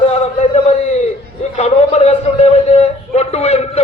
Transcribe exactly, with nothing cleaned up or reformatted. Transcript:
అట్లయితే మరి ఈ కనుబొమ్మలు కలిసి ఉండేవైతే? బొట్టు ఎంత.